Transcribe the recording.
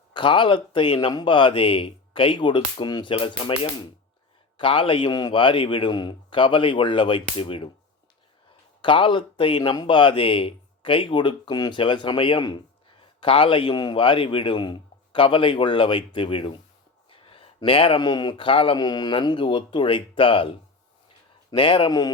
காலத்தை நம்பாதே கை கொடுக்கும் சில சமயம், காலையும் வாரிவிடும் கவலை கொள்ள வைத்துவிடும். காலத்தை நம்பாதே கை கொடுக்கும் சில சமயம், காலையும் வாரிவிடும் கவலை கொள்ள வைத்துவிடும். நேரமும் காலமும் நன்கு ஒத்துழைத்தால், நேரமும்.